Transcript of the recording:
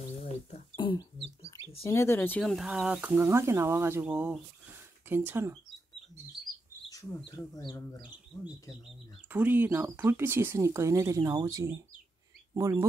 얘가 있다. 응. 얘 있다. 됐어. 얘네들은 지금 다 건강하게 나와가지고 괜찮아. 추면 들어가 이놈들아. 뭐 이렇게 나오냐. 불빛이 있으니까 얘네들이 나오지. 뭘.